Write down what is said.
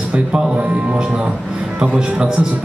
PayPal, и можно помочь процессу.